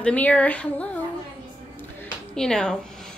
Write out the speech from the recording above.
The mirror, hello. You know.